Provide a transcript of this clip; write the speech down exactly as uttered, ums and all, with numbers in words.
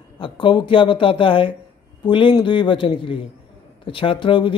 और कब क्या बताता है? पुल्लिंग द्विवचन के लिए। तो छात्र।